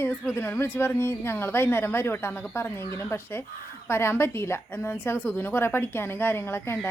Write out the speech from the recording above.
ശ്രുതിനോട് വിളിച്ച് പറഞ്ഞ് ഞങ്ങൾ വൈകുന്നേരം വരുവട്ടാന്നൊക്കെ പറഞ്ഞെങ്കിലും പക്ഷേ വരാൻ പറ്റിയില്ല. എന്താണെന്ന് വെച്ചാൽ സുധുവിന് കുറേ പഠിക്കാനും കാര്യങ്ങളൊക്കെ.